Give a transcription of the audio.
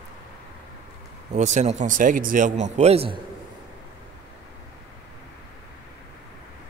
Você não consegue dizer alguma coisa?